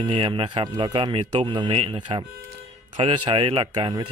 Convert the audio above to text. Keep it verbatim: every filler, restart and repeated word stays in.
เนียมนะครับ แล้วก็มีตุ้มตรงนี้นะครับ เขาจะใช้หลักการวิท